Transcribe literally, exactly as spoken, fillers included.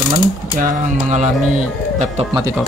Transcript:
Teman yang mengalami laptop mati total.